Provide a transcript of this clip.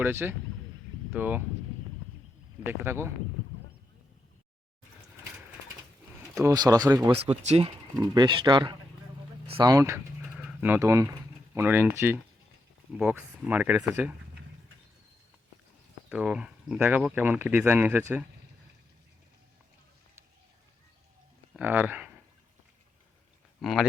করেছে, তো দেখতে থাকো। তো সরাসরি প্রবেশ করছি বেস্টার সাউন্ড, নতুন 15 ইঞ্চি বক্স মার্কেট এসেছে। তো দেখাবো কেমন কি ডিজাইন এসেছে। আর মালিক।